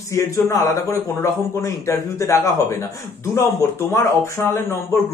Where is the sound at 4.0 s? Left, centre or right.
Left.